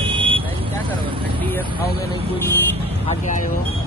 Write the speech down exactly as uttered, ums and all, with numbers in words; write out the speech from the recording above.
नहीं, क्या करोगे, ठंडी है, खाओगे नहीं कुछ, खा के आए हो।